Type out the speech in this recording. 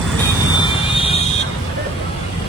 (no speech)